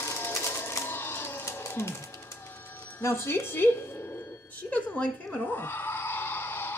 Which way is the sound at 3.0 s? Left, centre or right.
Left.